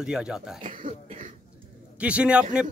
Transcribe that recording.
दिया जाता है। किसी ने अपने।